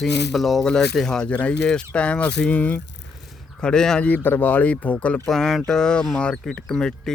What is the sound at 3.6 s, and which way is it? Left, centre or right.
Speech, centre.